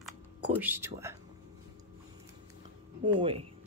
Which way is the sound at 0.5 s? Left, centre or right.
Centre.